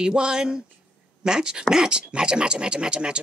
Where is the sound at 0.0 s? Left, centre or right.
Centre.